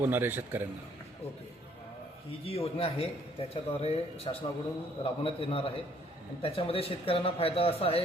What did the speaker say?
होणार आहे शेतकऱ्यांना? ओके, ही जी योजना आहे त्याच्याद्वारे शासनाकडून राबवण्यात येणार आहे आणि त्याच्यामध्ये शेतकऱ्यांना फायदा असा आहे.